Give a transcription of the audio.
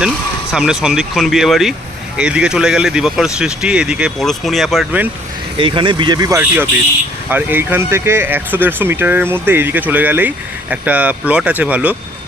সামনে সন্ধিক্ষণ বিয়েবাড়ি, এইদিকে চলে গেলে দিবাকর সৃষ্টি, এদিকে পরশমণি অ্যাপার্টমেন্ট, এইখানে BJP party office. আর এইখান থেকে 100-150 মিটারের মধ্যে এইদিকে চলে গেলেই একটা প্লট আছে ভালো।